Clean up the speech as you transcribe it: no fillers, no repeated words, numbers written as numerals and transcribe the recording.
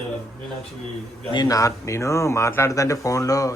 మీనాక్షి. నేను మాట్లాడుతుంటే ఫోన్లో.